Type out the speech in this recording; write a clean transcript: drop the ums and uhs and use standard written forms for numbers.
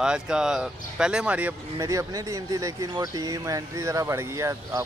आज का पहले मेरी अपनी टीम थी, लेकिन वो टीम एंट्री ज़रा बढ़ गई है।